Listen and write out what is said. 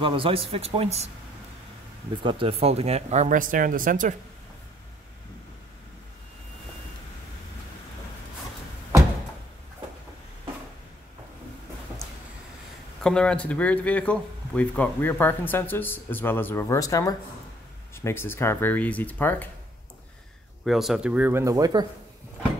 Well as ISOFIX points. We've got the folding armrest there in the center. Coming around to the rear of the vehicle, we've got rear parking sensors as well as a reverse camera, which makes this car very easy to park. We also have the rear window wiper.